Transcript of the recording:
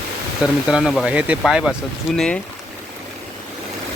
तर मित्रांनो बघा, हे ते पाईप असत जुने.